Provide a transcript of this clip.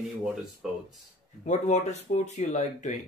Water sports. What water sports you like doing?